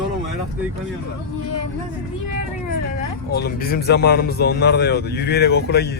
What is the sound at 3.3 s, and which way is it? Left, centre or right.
A man's voice, left.